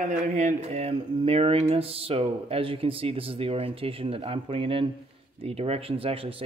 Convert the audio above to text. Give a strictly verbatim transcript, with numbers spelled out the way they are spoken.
On the other hand, am mirroring this, so as you can see, this is the orientation that I'm putting it in. The directions actually say